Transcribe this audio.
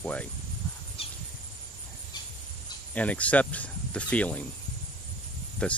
Way and accept the feeling that's